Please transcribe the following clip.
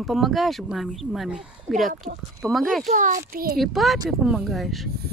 Помогаешь маме грядки? Помогаешь? И папе. И папе помогаешь.